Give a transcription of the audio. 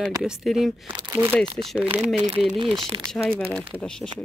Göstereyim. Burada ise şöyle meyveli yeşil çay var arkadaşlar. Şöyle.